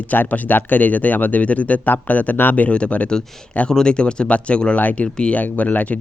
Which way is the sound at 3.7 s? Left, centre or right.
Centre.